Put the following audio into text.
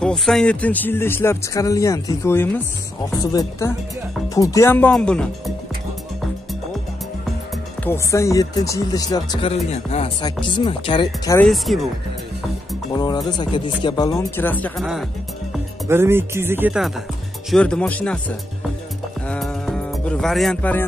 97-yilda ishlab chiqarilgan Tikoyimiz Oqsuvetda. Pulti ham bor buni. 97-yilda ishlab chiqarilgan. Ha, 8 mi? Koreyskiy bu. Bo'laveradi, sakadiska balon, kraska qanaqa? 1200 ga ketadi. Shu yerda mashinasi. Bir variant.